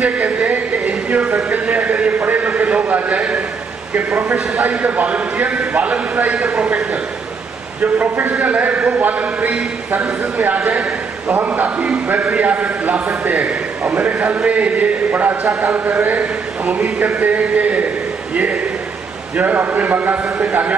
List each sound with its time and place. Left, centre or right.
0.0 s a man's voice: right
3.9 s a man's voice: right
7.8 s a man's voice: right
10.7 s a man's voice: centre
11.4 s a man's voice: right
16.2 s a man's voice: right
19.3 s a man's voice: right